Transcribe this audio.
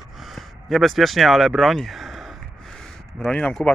Niebezpiecznie, ale broni. Broni nam Kuba.